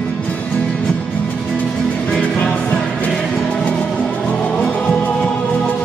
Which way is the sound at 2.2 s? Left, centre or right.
Left.